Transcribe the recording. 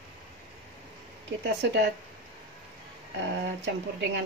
Kita sudah campur dengan